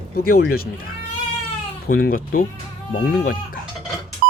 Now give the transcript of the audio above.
예쁘게 올려줍니다. 보는 것도 먹는 거니까.